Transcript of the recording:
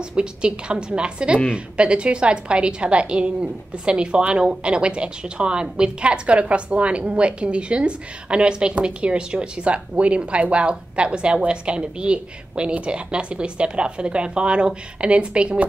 Which did come to Macedon, but the two sides played each other in the semi-final and it went to extra time. With Cats got across the line in wet conditions. I know speaking with Kira Stewart, she's like, we didn't play well. That was our worst game of the year. We need to massively step it up for the grand final. And then speaking with